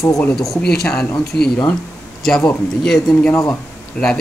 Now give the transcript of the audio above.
فوق العاده خوبیه که الان توی ایران جواب می‌ده. یه عده می‌گن آقا.